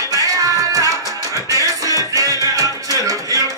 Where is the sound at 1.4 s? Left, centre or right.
Right.